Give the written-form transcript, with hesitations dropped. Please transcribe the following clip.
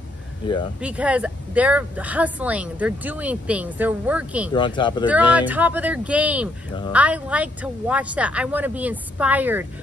Yeah. Because they're hustling, they're doing things, they're working. They're on top of their game. They're on top of their game. I like to watch that. I want to be inspired.